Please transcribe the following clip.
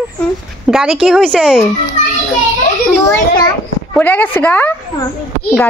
গাড়ি কি হয়েছে? পড়ে গেছে গা।